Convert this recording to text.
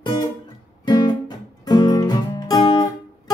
(no speech)